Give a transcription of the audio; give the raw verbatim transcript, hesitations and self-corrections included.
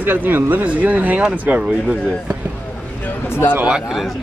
This guy doesn't even live in, he doesn't even hang out in Scarborough, he lives there. It's that bad, it is.